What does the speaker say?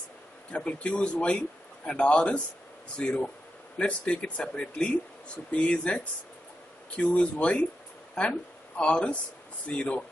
capital Q is Y and R is 0. Let's take it separately. So P is X, Q is Y and R is 0.